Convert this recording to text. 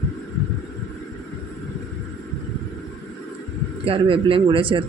കറിവേപ്പിലയും കൂടെ ചേർത്ത്.